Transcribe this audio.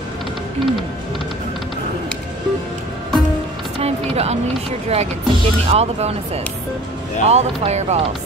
It's time for you to unleash your dragons and give me all the bonuses. Yeah. All the fireballs.